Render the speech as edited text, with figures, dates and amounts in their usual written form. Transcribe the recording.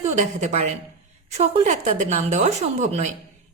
দেখাতে পারেন। সকল ডাক্তারদের নাম দেওয়া সম্ভব নয়।